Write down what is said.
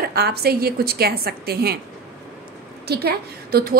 आपसे ये कुछ कह सकते हैं, ठीक है। तो।